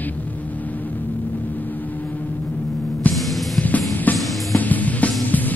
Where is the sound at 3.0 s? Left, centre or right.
Left.